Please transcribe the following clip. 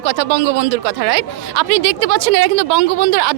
কথা, বঙ্গবন্ধুর কথা, রাইট? আপনি দেখতে পাচ্ছেন এরা কিন্তু বঙ্গবন্ধুর।